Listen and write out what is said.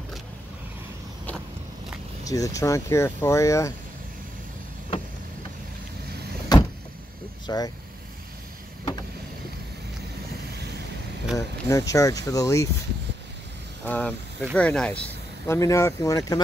See the trunk here for you. Oops, sorry. No charge for the leaf. But very nice. Let me know if you want to come